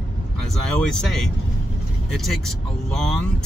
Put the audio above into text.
As I always say, it takes a long